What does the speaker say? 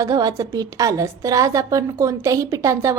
गव्हाचं पीठ आलंच. तर आज आपण कोणत्याही पिठांचा